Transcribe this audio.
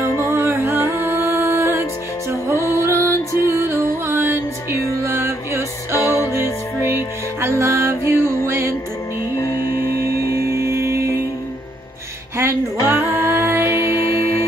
More hugs, so hold on to the ones you love. Your soul is free. I love you, Anthony. And why?